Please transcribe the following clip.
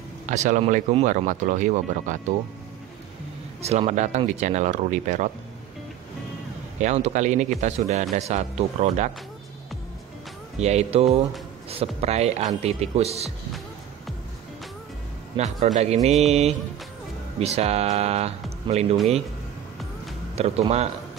Assalamualaikum warahmatullahi wabarakatuh. Selamat datang di channel Rudi Perot. Ya, untuk kali ini kita sudah ada satu produk, yaitu spray anti tikus. Nah, produk ini bisa melindungi terutama